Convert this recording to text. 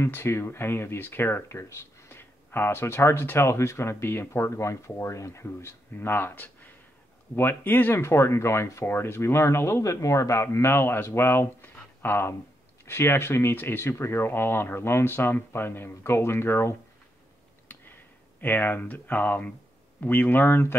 Into any of these characters. So it's hard to tell who's going to be important going forward and who's not. What is important going forward is we learn a little bit more about Mel as well. She actually meets a superhero all on her lonesome by the name of Golden Girl. And we learn